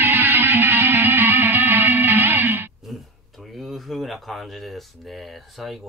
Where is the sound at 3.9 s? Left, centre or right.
Centre.